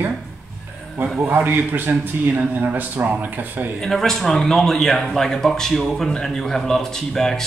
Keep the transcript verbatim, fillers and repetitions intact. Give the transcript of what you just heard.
Well, well, how do you present tea in a, in a restaurant, a cafe? In a restaurant, normally, yeah, like a box you open and you have a lot of tea bags.